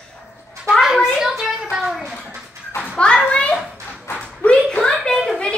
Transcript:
By the way, I'm still doing a ballerina pose. By the way, we could make a video.